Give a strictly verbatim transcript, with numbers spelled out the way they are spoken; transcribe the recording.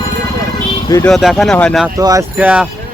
Video দেখানো হয় না। তো আজকে।